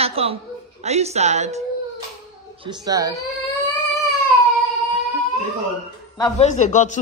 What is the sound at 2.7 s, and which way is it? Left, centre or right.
Speech, centre.